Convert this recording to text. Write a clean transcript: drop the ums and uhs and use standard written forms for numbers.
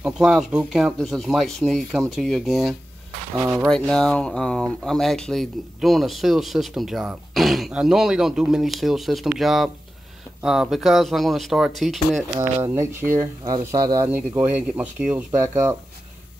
Appliance Bootcamp, this is Mike Sneed coming to you again. Right now, I'm actually doing a seal system job. I normally don't do many seal system jobs because I'm going to start teaching it next year. I decided I need to go ahead and get my skills back up.